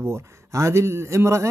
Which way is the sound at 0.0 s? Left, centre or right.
Right.